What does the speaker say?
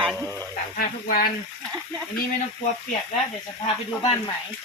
ตากผ้าทุกวัน อันนี้ไม่ต้องกลัวเปียกแล้ว เดี๋ยวจะพาไปดูบ้านใหม่